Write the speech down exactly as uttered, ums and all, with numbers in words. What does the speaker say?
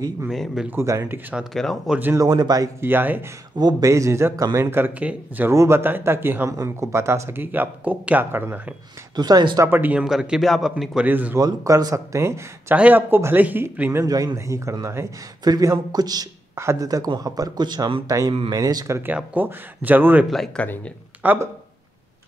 मैं बिल्कुल गारंटी के साथ कह रहा हूँ। और जिन लोगों ने बाई किया है वो बेझिझक कमेंट करके ज़रूर बताएं ताकि हम उनको बता सकें कि आपको क्या करना है। दूसरा, इंस्टा पर डी एम करके भी आप अपनी क्वेरीज रिजॉल्व कर सकते हैं, चाहे आपको भले ही प्रीमियम ज्वाइन नहीं करना है, फिर भी हम कुछ हद तक वहाँ पर कुछ हम टाइम मैनेज करके आपको ज़रूर रिप्लाई करेंगे। अब।